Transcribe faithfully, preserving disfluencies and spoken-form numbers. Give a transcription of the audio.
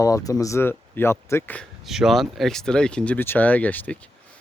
Kahvaltımızı yaptık. Şu an ekstra ikinci bir çaya geçtik.